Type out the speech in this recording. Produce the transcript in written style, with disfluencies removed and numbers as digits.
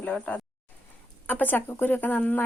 കേട്ടോ. അപ്പോൾ ചക്കക്കുരുവൊക്കെ നന്നായി.